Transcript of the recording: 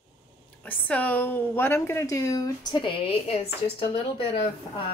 So what I'm going to do today is just a little bit of